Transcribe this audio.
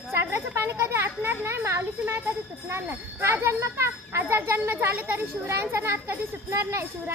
सागराचं पाणी कधी आटणार नाही, माऊलीची माय कधी तुटणार नाही. हा जन्म का हजार जन्म झाले तरी शिवरायांचा नाद कधी सुटणार नाही. शिवराय.